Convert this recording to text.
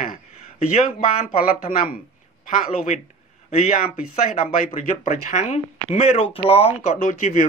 យើងបានផលិតថ្នាំផាឡូវីតយ៉ាងពិសេសដើម្បីប្រយុទ្ធប្រឆាំងមេរោគឆ្លងក៏ដូចជាវី